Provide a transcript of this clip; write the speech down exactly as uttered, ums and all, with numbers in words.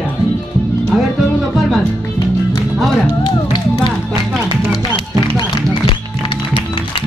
A ver, todo el mundo palmas. Ahora. Pa, pa, pa, pa, pa, pa, pa, pa.